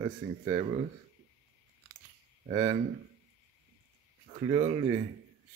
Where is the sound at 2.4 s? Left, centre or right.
Centre.